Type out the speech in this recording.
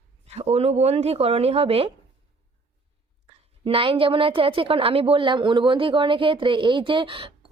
অনুবন্ধীকরণই হবে। 9 যেমন আছে আছে, কারণ আমি বললাম অনুবন্ধীকরণের ক্ষেত্রে এই যে